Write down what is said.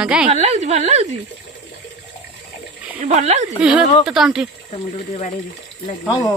କାଇଁ? ଭଲ ଲାଗୁଛି, ଭଲ ଲାଗୁଛି, ଭଲ ଲାଗୁଛି। ତ ତଣ୍ଟି। ତା ମୁଣ୍ଡକୁ ଟିକେ ବାଡେଇ। ହଉ।